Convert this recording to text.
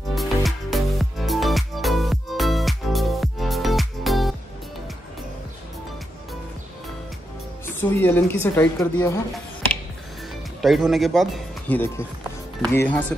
सो ये एलन की से टाइट कर दिया है। टाइट होने के बाद ये देखिए, ये यहाँ से।